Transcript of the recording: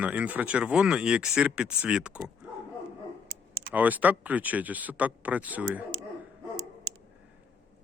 Інфрачервону і ексір підсвітку. А ось так включить, ось так працює.